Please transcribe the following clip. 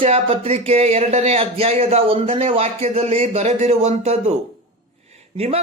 ಪತ್ರಿಕೆ 2ನೇ ಅಧ್ಯಾಯದ 1ನೇ ವಾಕ್ಯದಲ್ಲಿ ಬರೆದಿರುವಂಥದ್ದು. ನಿಮ್ಮ.